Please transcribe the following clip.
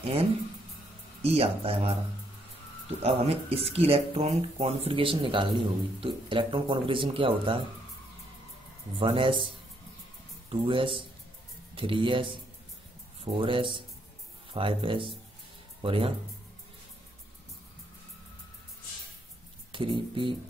NE आता है हमारा। तो अब हमें इसकी इलेक्ट्रॉन कॉन्फ़िगरेशन निकालनी होगी। तो इलेक्ट्रॉन कॉन्फ़िगरेशन क्या होता है, 1s 2s 3s 4s 5s और यहाँ 3p।